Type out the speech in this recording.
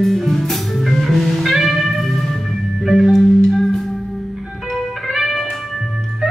(no speech)